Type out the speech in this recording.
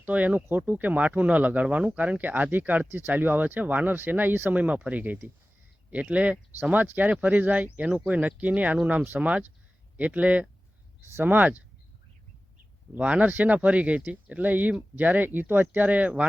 તો એનું ખોટું કે માઠું ન લગાડવાનું, કારણ કે આદિકાળથી ચાલ્યું આવે છે. વાનર સેના એ સમયમાં ફરી ગઈ હતી, એટલે સમાજ ક્યારે ફરી જાય એનું કોઈ નક્કી નહીં. આનું નામ સમાજ, એટલે સમાજ વાનર સેના ફરી ગઈ હતી, એટલે એ જ્યારે એ તો અત્યારે.